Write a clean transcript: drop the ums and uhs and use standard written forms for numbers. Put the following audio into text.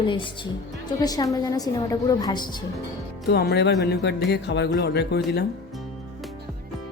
এসেছি, চোখের সামনে যেন সিনেমাটা পুরো ভাসছে। তো আমরা এবার মেনু কার্ড দেখে খাবারগুলো অর্ডার করে দিলাম।